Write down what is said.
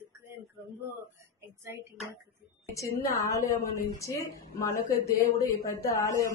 எனக்கு ரொம்ப எக்ஸைட்டிங்காக இருக்குது. చిన్న ఆలయం నుంచి మనకు దేవుడు ఈ పెద్ద ఆలయం.